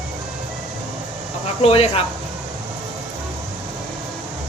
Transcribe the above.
เอาผักโรยเลยครับ